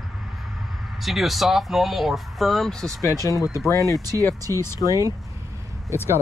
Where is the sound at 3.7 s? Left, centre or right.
Left.